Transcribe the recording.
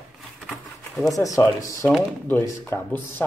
Os acessórios são dois cabos.